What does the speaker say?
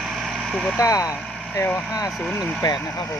คูโบต้า L5018 นะครับผม